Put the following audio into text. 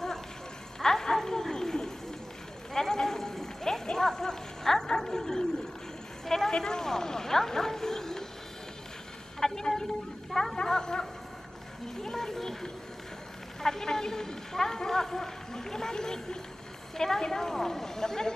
アンソニー、7番レフトアンソニー、背番号42、8番スタート西森、8番スタート西森、背番号60。